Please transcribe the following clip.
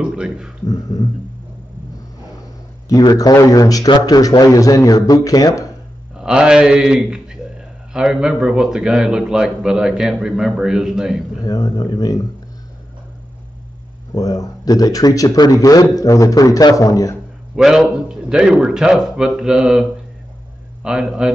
Bootleaf. Mm-hmm. Do you recall your instructors while you was in your boot camp? I remember what the guy looked like, but I can't remember his name. Yeah, I know what you mean. Well, did they treat you pretty good, or were they pretty tough on you? Well, they were tough, but I